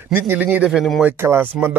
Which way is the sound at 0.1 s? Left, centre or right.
Right.